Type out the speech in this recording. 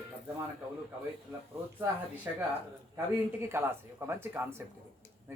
వర్ధమాన కవులు కవయిత్రుల ప్రోత్సాహ దిశగా కవి ఇంటికి కళాశ్రీ ఒక మంచి కాన్సెప్ట్ ఇది.